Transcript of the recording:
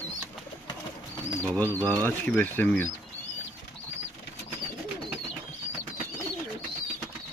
Baba da daha aç ki beslemiyor.